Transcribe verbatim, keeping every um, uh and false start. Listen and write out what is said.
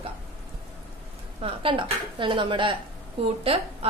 ആ കണ്ടോ, ഇതാണ് നമ്മുടെ കൂട്ട്.